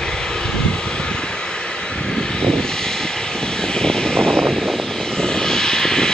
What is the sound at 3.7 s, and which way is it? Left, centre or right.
Vehicle, left.